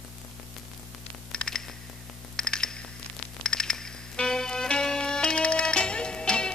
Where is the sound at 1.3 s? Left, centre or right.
Left.